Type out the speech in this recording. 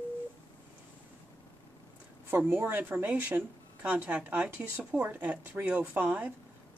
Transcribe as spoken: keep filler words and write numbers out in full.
For more information, contact I T support at three oh five,